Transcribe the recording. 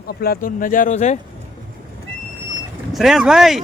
અફલાતુન નજારો છે. શ્રેયસભાઈ.